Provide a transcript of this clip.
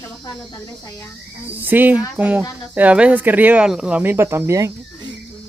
Trabajando tal vez allá. Sí, como a veces que riega la milpa también.